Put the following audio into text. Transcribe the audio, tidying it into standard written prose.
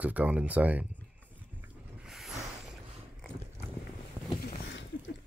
Have gone insane.